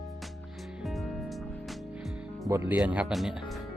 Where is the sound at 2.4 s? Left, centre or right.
Right.